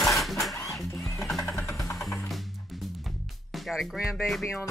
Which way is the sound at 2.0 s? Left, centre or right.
Centre.